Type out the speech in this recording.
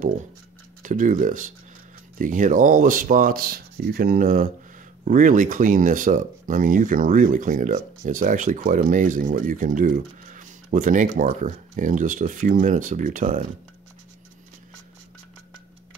To do this. You can hit all the spots. You can really clean this up. I mean, you can really clean it up. It's actually quite amazing what you can do with an ink marker in just a few minutes of your time.